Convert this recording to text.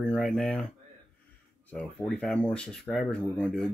Right now. So 45 more subscribers, and we're going to do a